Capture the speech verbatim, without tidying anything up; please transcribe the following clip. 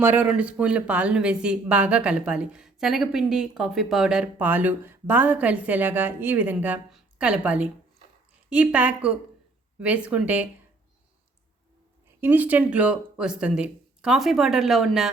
మరో రెండు స్పూన్లు పాలను వేసి బాగా కలపాలి. శనగపిండి, కాఫీ పౌడర్, పాలు బాగా కలిసేలాగా ఈ విధంగా కలపాలి. ఈ ప్యాక్ వేసుకుంటే ఇన్స్టెంట్ గ్లో వస్తుంది. కాఫీ పౌడర్లో ఉన్న